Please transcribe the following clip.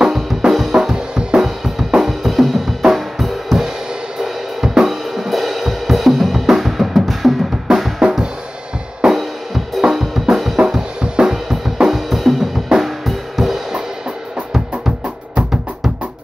(no speech)